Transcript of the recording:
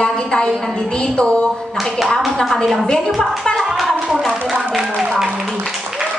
Lagi tayong nandito, nakikiamot ng kanilang venue. Palakpakan po natin ang Binoy family.